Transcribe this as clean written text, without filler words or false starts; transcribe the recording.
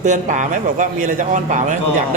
เตือนป๋าไหมบอกว่ามีอะไรจะอ้อนป๋าไหมอยาก